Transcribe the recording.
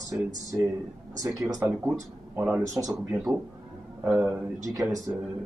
C'est ceux qui restent à l'écoute. Voilà, le son, c'est pour bientôt. Je dis qu'elle est.